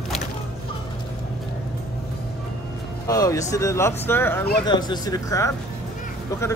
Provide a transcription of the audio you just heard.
Oh, you see the lobster and what else? You see the crab? Look at the